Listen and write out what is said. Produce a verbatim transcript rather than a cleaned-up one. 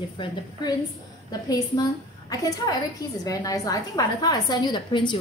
Different. The prints, the placement. I can tell every piece is very nice. I think by the time I send you the prints, you